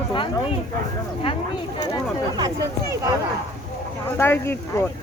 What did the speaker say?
딸기꽃.